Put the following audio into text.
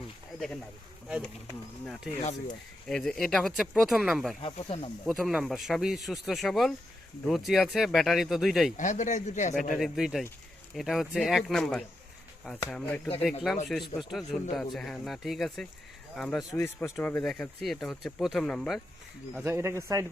এই দেখেন নাভি, এই দেখেন। না, ঠিক আছে। নাভিও আছে। এই যে এটা হচ্ছে প্রথম নাম্বার। হ্যাঁ, প্রথম নাম্বার। প্রথম নাম্বার, সবই সুস্থ সবল, রুচি আছে, ব্যাটারি তো দুইটাই। হ্যাঁ, ব্যাটারি দুটোই আছে। ব্যাটারি দুইটাই। এটা হচ্ছে এক নাম্বার। আচ্ছা, আমরা একটু দেখলাম, সুস্পষ্ট ঝুলটা আছে। হ্যাঁ, না ঠিক আছে, আমরা সুস্পষ্টভাবে দেখাচ্ছি। এটা হচ্ছে প্রথম নাম্বার। আচ্ছা, এটাকে সাইড।